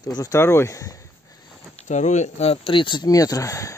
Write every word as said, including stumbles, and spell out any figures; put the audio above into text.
Это уже второй. Второй на тридцать метров.